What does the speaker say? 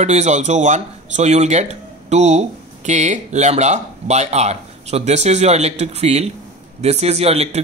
Is also 1, so you will get 2k lambda by r. So this is your electric field, this is your electric.